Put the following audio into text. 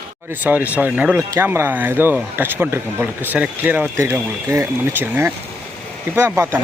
Sorry sorry sorry, நடுவில் camera ஏதோ touch பண்ணிருக்கேன் போல இருக்குது. சரி, கிளியராக தெரியல உங்களுக்கு, மன்னிச்சிருங்க. இப்போ தான் பார்த்தேன்.